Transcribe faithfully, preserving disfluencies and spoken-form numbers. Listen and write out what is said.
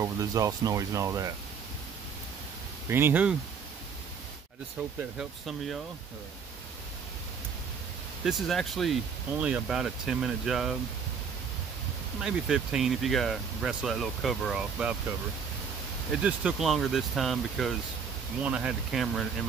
Over the exhaust noise and all that. But anywho, I just hope that helps some of y'all. Uh, this is actually only about a ten minute job, maybe fifteen if you gotta wrestle that little cover off, valve cover. It just took longer this time because one, I had the camera in